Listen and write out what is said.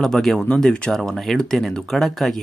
ಬಗ್ಗೆ ಒಂದೊಂದೇ ವಿಚಾರವನ್ನು ಹೇಳುತ್ತೇನೆಂದು ಖಡಕ್ಕಾಗಿ.